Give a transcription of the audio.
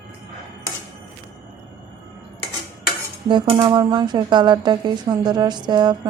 দেখুন আমার মাংসের কালারটা কি সুন্দর আসছে।